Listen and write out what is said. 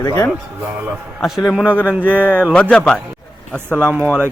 দেখেন আসলে মনে করেন যে লজ্জা পায়। আসসালামু আলাইকুম।